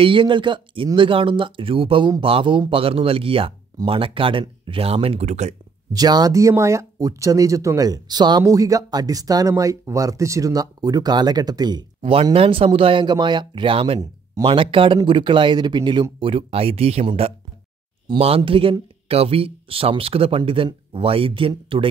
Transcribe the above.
തെയ്യങ്ങൾക്ക് ഇന്ന് കാണുന്ന രൂപവും ഭാവവും പകർന്നു നൽകിയ മണക്കാടൻ രാമൻ ഗുരുക്കൾ. ജാതീയമായ ഉച്ചനീചത്വങ്ങൾ സാമൂഹിക അടിസ്ഥാനമായി വർത്തിച്ചിരുന്ന ഒരു കാലഘട്ടത്തിൽ വണ്ണാൻ സമുദായാംഗമായ രാമൻ മണക്കാടൻ ഗുരുക്കളായതിനു പിന്നിലും ഒരു ഐതിഹ്യമുണ്ട്. മാന്ത്രികൻ, കവി, സംസ്കൃത പണ്ഡിതൻ, വൈദ്യൻ തുടങ്ങിയ.